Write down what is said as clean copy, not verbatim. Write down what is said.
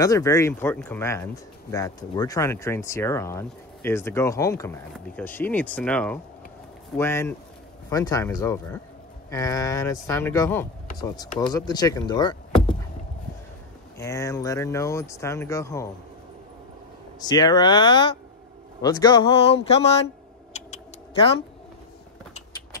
Another very important command that we're trying to train Sierra on is the go home command, because she needs to know when fun time is over and it's time to go home. So let's close up the chicken door and let her know it's time to go home. Sierra, let's go home. Come on. Come.